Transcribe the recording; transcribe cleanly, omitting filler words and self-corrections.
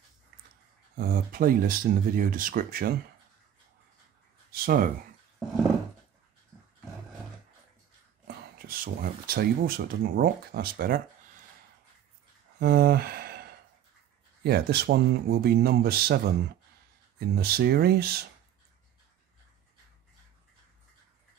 Playlist in the video description. So, just sort out the table so it doesn't rock. That's better. Yeah, this one will be number 7 in the series.